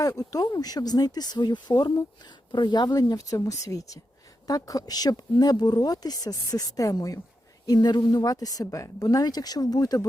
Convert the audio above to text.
У тому, щоб знайти свою форму проявлення в цьому світі. Так, щоб не боротися з системою і не руйнувати себе. Бо навіть якщо ви будете